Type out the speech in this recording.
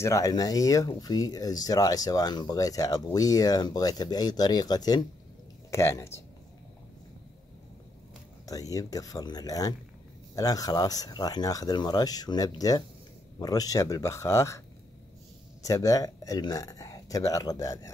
الزراعة المائية وفي الزراعة سواء بغيتها عضوية بغيتها بأي طريقة كانت. طيب قفلنا الآن خلاص راح ناخذ المرش ونبدأ نرشها بالبخاخ تبع الماء تبع الرذاذ.